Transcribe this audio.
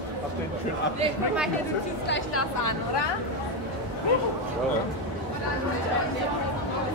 Nee, guck mal hier, du ziehst gleich das an, oder? Ja.